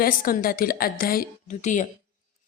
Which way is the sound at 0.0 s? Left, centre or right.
Left.